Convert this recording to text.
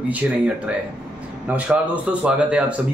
पीछे नहीं हट रहे हैं। नमस्कार दोस्तों, स्वागत है आप सभी।